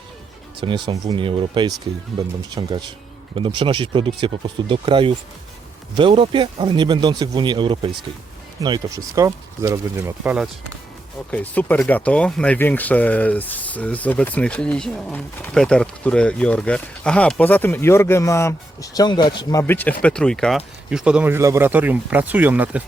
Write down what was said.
Co nie są w Unii Europejskiej, będą ściągać, będą przenosić produkcję po prostu do krajów w Europie, ale nie będących w Unii Europejskiej. No i to wszystko. Zaraz będziemy odpalać. Ok, Super Gato, największe z obecnych Czyli zielony. Petard, które Jorge. Aha, poza tym Jorge ma ściągać, ma być FP3. Już podobno w laboratorium pracują nad